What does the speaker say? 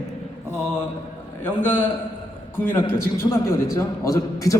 영가 국민학교, 지금 초등학교가 됐죠? 어제 그저.